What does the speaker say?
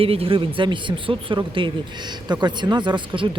Гривень замість 749. Така ціна, зараз скажу, де.